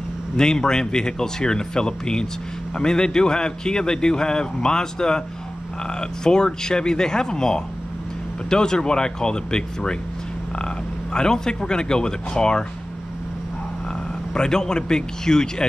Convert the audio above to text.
Name brand vehicles here in the Philippines. I mean, they do have Kia, they do have Mazda, Ford, Chevy, they have them all. But those are what I call the big three. I don't think we're going to go with a car, but I don't want a big, huge